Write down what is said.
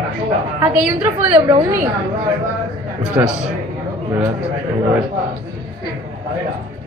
Aquí hay un trofeo de brownie. Ostras, ¿verdad? Vamos a ver.